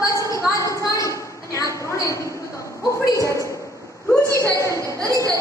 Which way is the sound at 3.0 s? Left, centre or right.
Left.